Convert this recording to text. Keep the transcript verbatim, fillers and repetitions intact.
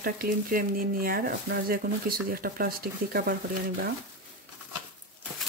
একটা clean frame দিয়ে নিয়ে আর আপনার যে কোনো কিছু দিয়ে একটা প্লাস্টিক দিয়ে কাভার করে আনিবা।